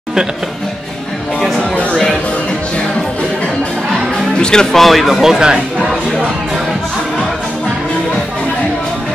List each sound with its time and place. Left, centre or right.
4.4 s speech: centre
4.7 s speech: centre
5.2 s speech: centre